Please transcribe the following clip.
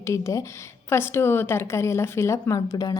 ಇಟ್ಟಿದ್ದೆ. ಫಸ್ಟು ತರಕಾರಿ ಎಲ್ಲ ಫಿಲಪ್ ಮಾಡಿಬಿಡೋಣ.